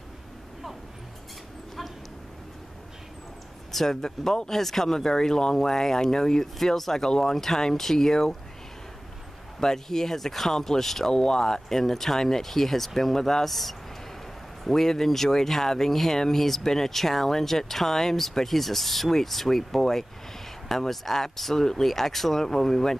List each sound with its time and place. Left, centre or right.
3.7 s speech: centre
6.4 s speech: centre
7.3 s speech: centre
9.6 s speech: centre
11.1 s speech: left